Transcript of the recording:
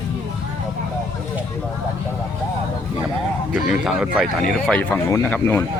นี่ครับจุดนี้ทางรถไฟสถานีรถไฟฝั่งนู้นนะครับนู่น